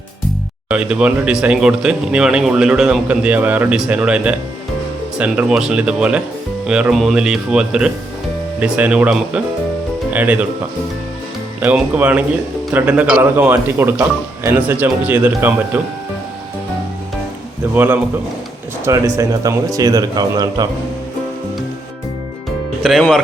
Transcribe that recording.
ഇതുപോലെ ഡിസൈൻ കൊടുത്ത് ഇനി വേണമെങ്കിൽ ഉള്ളിലൂടെ നമുക്ക് എന്ത് ചെയ്യാം, വേറെ ഡിസൈനൂടെ അതിന്റെ സെൻറ്റർ പോർഷനിൽ ഇതുപോലെ വേറെ 3 ലീഫ് പോലത്തെ ഒരു ഡിസൈനും കൂടെ നമുക്ക് ആഡ് ചെയ്ത് കൊടുക്കാം. നമുക്ക് വേണമെങ്കിൽ ത്രെഡിന്റെ കളറൊക്കെ മാറ്റി കൊടുക്കാം, അതിനനുസരിച്ച് നമുക്ക് ചെയ്തെടുക്കാൻ പറ്റും. ഇതുപോലെ നമുക്ക് ഇഷ്ടമുള്ള ഡിസൈനകത്ത് നമുക്ക് ചെയ്തെടുക്കാവുന്നതാണ് കേട്ടോ. ഇത്രയും വർക്ക്.